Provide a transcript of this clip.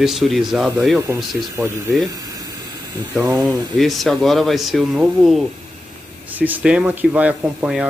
Pressurizado aí, ó, como vocês podem ver. Então esse agora vai ser o novo sistema que vai acompanhar.